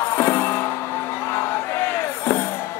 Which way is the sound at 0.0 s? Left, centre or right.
Left.